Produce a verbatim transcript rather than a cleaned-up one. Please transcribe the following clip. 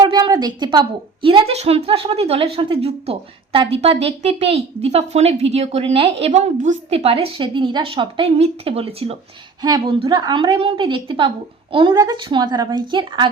পর্বে আমরা দেখতে পাবো ইরা যে সন্ত্রাসবাদী দলের সাথে যুক্ত তা দীপা দেখতে পেয়েই দীপা ফোনে ভিডিও করে নেয় এবং বুঝতে পারে সেদিন ইরা সবটাই মিথ্যে বলেছিল। হ্যাঁ বন্ধুরা, আমরা এমনটাই দেখতে পাবো অনুরাগের ছোঁয়া ধারাবাহিকের।